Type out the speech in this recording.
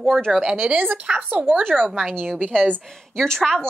Wardrobe, and it is a capsule wardrobe, mind you, because you're traveling.